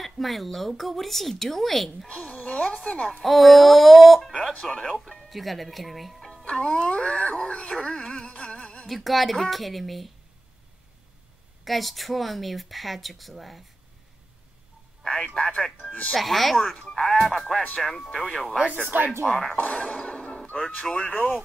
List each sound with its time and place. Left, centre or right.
0.0 s speech: centre
2.0 s speech: left
3.3 s speech: centre
6.4 s speech: left
7.7 s a sound: centre
8.8 s speech: centre
11.6 s speech: centre
15.0 s speech: centre
15.9 s speech: left
16.2 s speech: centre
18.8 s speech: right
19.5 s speech: left
19.8 s a sound: centre
21.1 s speech: left